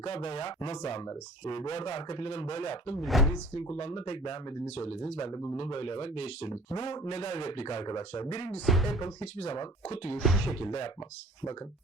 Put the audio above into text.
Veya nasıl anlarız? Bu arada arka planımı böyle yaptım. Green screen kullandığımda pek beğenmediğini söylediniz. Ben de bunu böyle olarak değiştirdim. Bu neden replika arkadaşlar? Birincisi, Apple hiçbir zaman kutuyu şu şekilde yapmaz. Bakın.